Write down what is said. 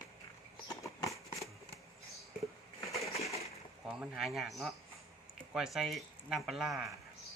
ของมันหายากเนาะ ก้อยใส่น้ำปลาร้า